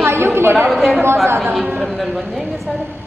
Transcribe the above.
भाइयों के लिए बड़ा हो जाएगा, बहुत ज़्यादा। ये क्रिमिनल बन जाएंगे सारे।